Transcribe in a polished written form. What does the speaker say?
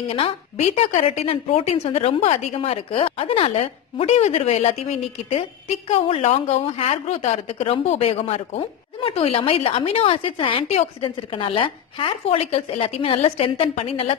பாத்தீங்கன்னா beta carotene and proteins வந்து ரொம்ப அதிகமா இருக்கு. அதனால முடி உதிர்வு எல்லாத்தையுமே நீக்கிட்டு திக்காவும் லாங்காவும் ஹேர் க்ரோத் ஆகிறதுக்கு ரொம்ப உபயோகமா இருக்கும். அது மட்டும் இல்லாம இதுல amino acids, anti oxidants இருக்கனால ஹேர் ஃபாலிகல்ஸ் எல்லாத்தையுமே நல்லா ஸ்ட்ரென்தன் பண்ணி நல்லா